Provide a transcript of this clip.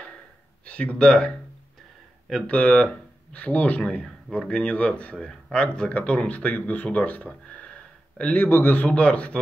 Всегда это сложный в организации акт, за которым стоит государство. Либо государство